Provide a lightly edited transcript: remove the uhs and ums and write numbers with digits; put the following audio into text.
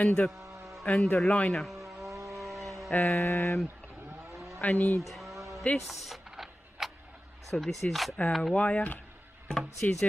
underliner. I need this. So this is a wire, scissors.